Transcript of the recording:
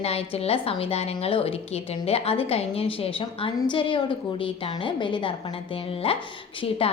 ആയിട്ടുള്ള സംവിധാനങ്ങൾ ഒരുക്കിയിട്ടുണ്ട്. അത് കഴിഞ്ഞതിന് ശേഷം 5:30 കൂടിയിട്ടാണ് ബലിതർപ്പണത്തിനുള്ള ക്ഷീട്ട.